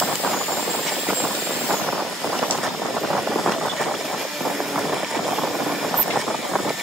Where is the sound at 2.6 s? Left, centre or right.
Centre.